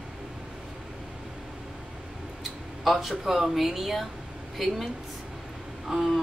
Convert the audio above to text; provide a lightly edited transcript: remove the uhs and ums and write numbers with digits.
Ultra Pro Mania pigments.